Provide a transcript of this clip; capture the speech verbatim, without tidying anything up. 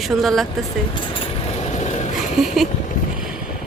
সুন্দর লাগতেছে।